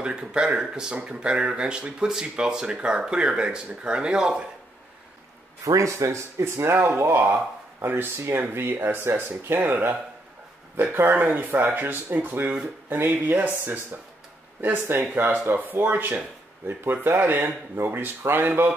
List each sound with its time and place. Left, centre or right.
0.0 s speech: centre
5.8 s speech: right
11.1 s speech: right